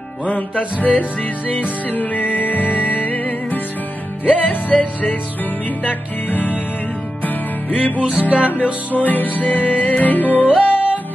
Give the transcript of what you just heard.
Quantas vezes em silêncio desejei sumir daqui e buscar meus sonhos em outro.